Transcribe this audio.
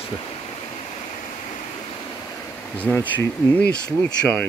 Znači, ni slučajno.